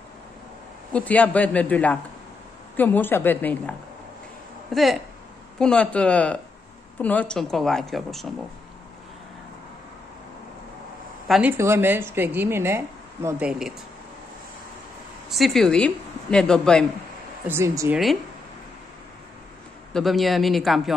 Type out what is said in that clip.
Kutia bëhet me dy lakë. Kjo mbushja bëhet me një lakë. Dhe punohet shumë kollaj kjo për shembull. Tani fillojmë me shpjegimin e modelit. Si fillim, ne do bëjmë zinxhirin. Do bëjmë një mini kampion.